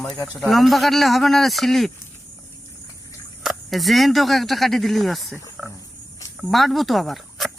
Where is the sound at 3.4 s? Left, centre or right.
Centre.